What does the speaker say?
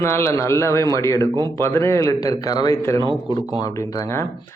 நாளில் நல்லாவே மடி எடுக்கும். 17 லிட்டர் கறவை திறனும் கொடுக்கும் அப்படின்றாங்க.